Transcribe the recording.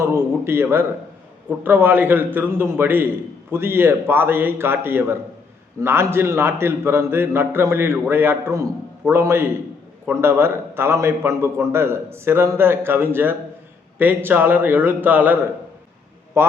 ஊட்டியவர். குற்றவாளிகள் திருந்தும்படி புதிய பாதையை காட்டியவர். நாஞ்சில் நாட்டில் பிறந்து நற்றமிழில் உரையாற்றும் புலமை கொண்டவர். தலைமை பண்பு கொண்ட சிறந்த கவிஞர், பேச்சாளர், எழுத்தாளர். ப.